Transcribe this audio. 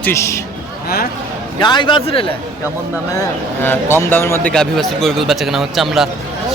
25। হ্যাঁ, গাই বাজুর এলে। কেমন দামে, কম দামের মধ্যে গাভী বাছুর গরুগুলো বেচা কেনা হচ্ছে আমরা।